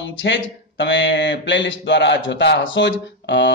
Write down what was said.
છે જ, તમે પ્લેલિસ્ટ દ્વારા જોતા હશો જ.